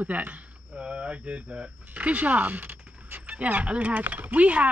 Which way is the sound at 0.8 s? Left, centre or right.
Right.